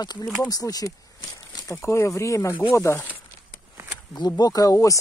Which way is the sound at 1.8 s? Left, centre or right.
Left.